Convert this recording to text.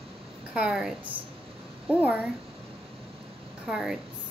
Cards or cards.